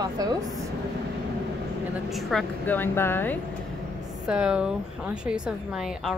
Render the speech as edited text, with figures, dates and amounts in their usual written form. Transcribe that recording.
Pothos and the truck going by. So I want to show you some of my